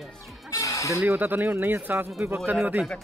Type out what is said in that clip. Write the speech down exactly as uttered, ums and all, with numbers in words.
दिल्ली होता तो नहीं नहीं सांस में कोई दिक्कत नहीं होती।